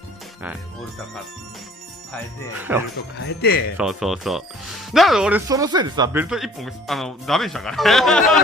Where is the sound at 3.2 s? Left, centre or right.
Left.